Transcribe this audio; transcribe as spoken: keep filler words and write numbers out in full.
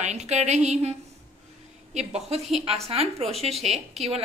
Grind कर रही हूँ। ये बहुत ही आसान प्रोसेस है, केवल।